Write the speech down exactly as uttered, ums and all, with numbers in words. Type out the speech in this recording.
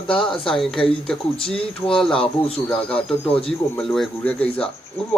သားအစိုင်အခဲကြီးတစ်ခုကြီးထွားလာဖို့ဆိုတာကတော်တော်ကြီးကိုမလွယ်ကူတဲ့ကိစ္စ။ဥပ